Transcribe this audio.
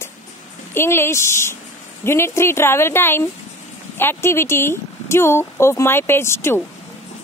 English, Unit 3, Travel Time, Activity 2 of my page 2.